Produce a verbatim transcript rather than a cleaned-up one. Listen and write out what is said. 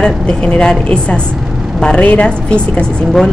De generar esas barreras físicas y simbólicas.